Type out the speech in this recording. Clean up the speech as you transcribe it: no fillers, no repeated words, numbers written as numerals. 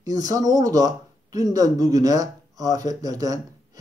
İnsanoğlu da dünden bugüne afetlerden.